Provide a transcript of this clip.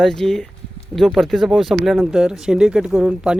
जो परतीचा पाऊस संपल्यानंतर शेंडे कट करून पाणी.